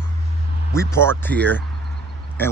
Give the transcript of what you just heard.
We parked here and